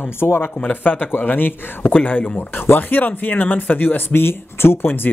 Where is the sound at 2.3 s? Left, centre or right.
Left.